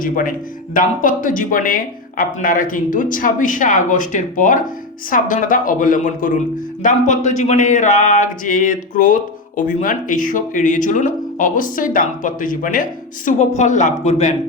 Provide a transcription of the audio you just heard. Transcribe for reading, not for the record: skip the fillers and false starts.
জীবনে। দাম্পত্য জীবনে আপনারা কিন্তু 26শে আগস্টের পর সাবধানতা অবলম্বন করুন। দাম্পত্য জীবনে রাগ, জেদ, ক্রোধ, অভিমান এইসব এড়িয়ে চলুন। অবশ্যই দাম্পত্য জীবনে শুভ ফল লাভ করবেন।